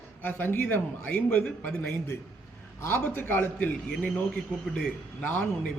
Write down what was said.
சங்கீதம் 50:15. ஆபத்து காலத்தில் என்னை நோக்கி கூப்பிடு, நான் உன்னை.